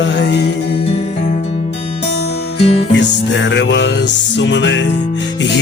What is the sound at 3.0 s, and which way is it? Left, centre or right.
Music, left.